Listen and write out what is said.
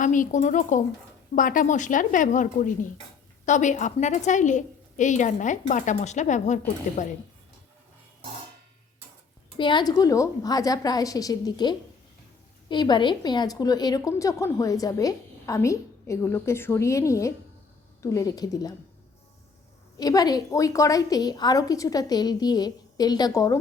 আমি কোনো রকম বাটা মশলার ব্যবহার করিনি, তবে আপনারা চাইলে এই রান্নায় বাটা মশলা ব্যবহার করতে পারেন। পেঁয়াজগুলো ভাজা প্রায় শেষের দিকে। এইবারে পেঁয়াজগুলো এরকম যখন হয়ে যাবে আমি এগুলোকে সরিয়ে নিয়ে তুলে রেখে দিলাম। এবারে ওই কড়াইতেই আরও কিছুটা তেল দিয়ে তেলটা গরম।